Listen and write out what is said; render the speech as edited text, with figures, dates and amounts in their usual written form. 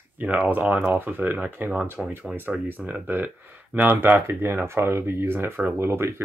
You know, I was on and off of it, and I came on 2020, started using it a bit. Now I'm back again. I'll probably be using it for a little bit here.